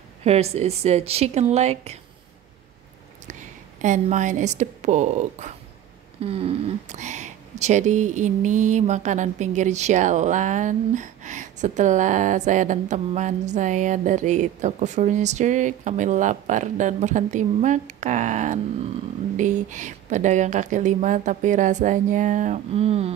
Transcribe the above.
Hers is the chicken leg and mine is the pork. Jadi ini makanan pinggir jalan. Setelah saya dan teman saya dari toko furniture, kami lapar dan berhenti makan di pedagang kaki lima, tapi rasanya.